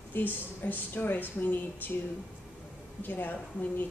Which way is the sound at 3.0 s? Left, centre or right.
Left.